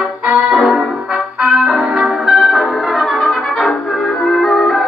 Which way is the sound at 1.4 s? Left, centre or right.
Right.